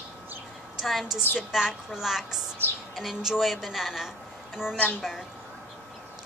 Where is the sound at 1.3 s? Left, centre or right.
Centre.